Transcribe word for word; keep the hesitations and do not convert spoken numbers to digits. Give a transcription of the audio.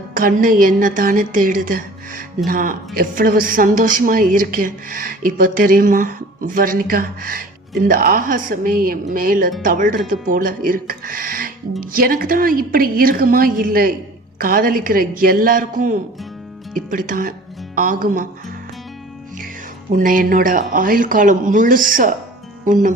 கண்ணு என்ன தானே தேடுது. நான் எவ்வளவு சந்தோஷமா இருக்கேன் இப்போ தெரியுமா வர்ணிகா? இந்த ஆகாசமே என் மேலே தவழ்றது போல இருக்கு. எனக்கு தான் இப்படி இருக்குமா, இல்லை காதலிக்கிற எல்லாருக்கும் இப்படித்தான் ஆகுமா? உன்னை என்னோட ஆயுள் காலம் முழுசா உன்னை.